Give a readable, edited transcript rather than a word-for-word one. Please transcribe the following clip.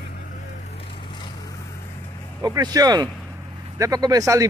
Ô Cristiano, dá pra começar a limpar.